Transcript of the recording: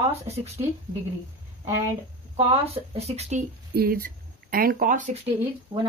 Cos 60 degree and cos 60 is 1.